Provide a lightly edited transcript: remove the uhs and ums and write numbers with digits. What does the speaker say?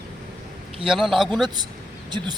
की याला लागूनच जी दुसरी.